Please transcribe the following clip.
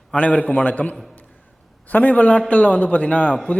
அனைவருக்கும் வணக்கம். சமீப நாட்களில் வந்து பார்த்திங்கன்னா புது